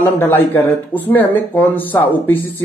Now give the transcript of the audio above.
ढलाई कर रहे हैं तो उसमें हमें कौन सा ओपीसी।